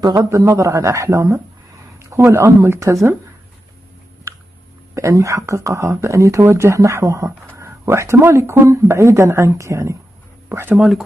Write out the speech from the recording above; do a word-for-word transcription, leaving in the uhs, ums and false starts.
بغض النظر عن أحلامه، هو الآن ملتزم بأن يحققها، بأن يتوجه نحوها، واحتمال يكون بعيدا عنك يعني، واحتمال يكون.